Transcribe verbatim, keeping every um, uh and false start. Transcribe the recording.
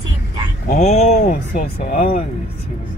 おー、そうそう。あー。すいません。